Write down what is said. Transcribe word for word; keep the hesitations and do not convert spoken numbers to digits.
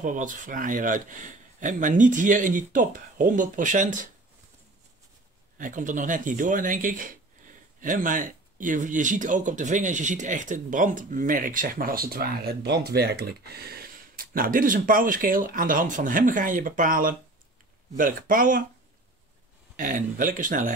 Wel wat fraaier uit. Maar niet hier in die top, honderd procent. Hij komt er nog net niet door, denk ik. Maar je, je ziet ook op de vingers, je ziet echt het brandmerk, zeg maar, als het ware. Het brandt werkelijk. Nou, dit is een power scale. Aan de hand van hem ga je bepalen welke power en welke snelheid.